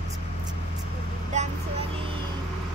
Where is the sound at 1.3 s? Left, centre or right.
Right.